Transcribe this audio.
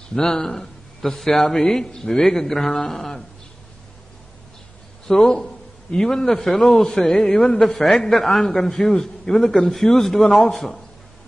Na tasyapi viveka grahanat. So, even the fellow who say, even the fact that I am confused, even the confused one also.